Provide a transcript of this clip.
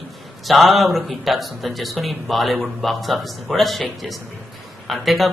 చాలా వరకు hit talk సొంతం చేసుకుని బాలీవుడ్ బాక్స్ ఆఫీస్ ని కూడా షేక్ చేసింది. అంతేకాకుండా.